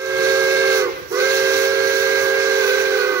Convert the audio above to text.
(no speech)